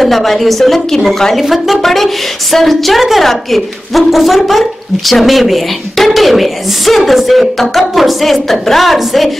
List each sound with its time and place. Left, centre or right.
0.0 s a woman's voice: centre